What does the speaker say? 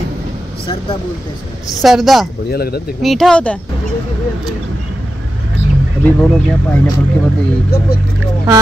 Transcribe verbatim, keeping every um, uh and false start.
सरदा बोलते हैं। सरदा। बढ़िया लग रहा है देखने। मीठा होता है। अभी बोलो क्या पाइनएप्पल के बदले यही। हाँ।